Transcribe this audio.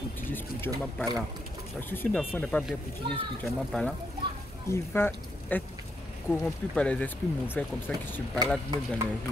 Protégé spirituellement parlant. Parce que si l'enfant n'est pas bien protégé spirituellement parlant, il va être corrompu par les esprits mauvais comme ça qui se baladent même dans les rues.